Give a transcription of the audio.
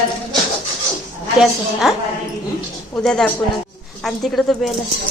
त्याच हा उद्या दाखवू ना. आणि तिकडे तो बेल आहे.